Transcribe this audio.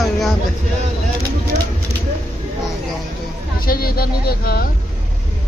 यहाँ पे। हाँ, जी इधर नहीं देखा।